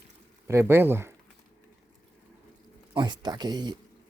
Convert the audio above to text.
Прибило. Ось так я її.